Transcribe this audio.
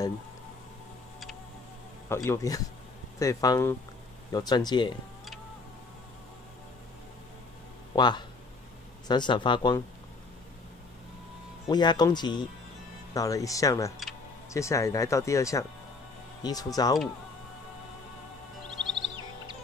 好，右边对方有钻戒，哇，闪闪发光。乌鸦攻击，倒了一项了，接下来来到第二项，移除杂物。